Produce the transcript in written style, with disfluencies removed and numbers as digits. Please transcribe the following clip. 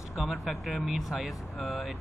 Common factor means highest.